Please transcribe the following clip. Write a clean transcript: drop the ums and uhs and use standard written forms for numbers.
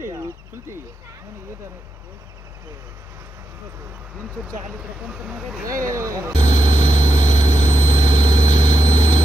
चुलती. नाही, विंचूरच्या अलीकडे कोणतं नगर आहे? नाही.